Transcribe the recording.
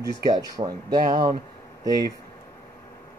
Just got shrunk down. They've.